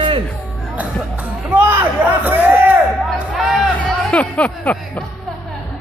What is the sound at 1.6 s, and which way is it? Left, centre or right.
Speech, right.